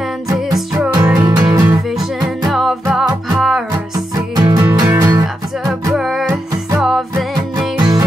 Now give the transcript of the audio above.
And destroy vision of our piracy. After birth of the nation.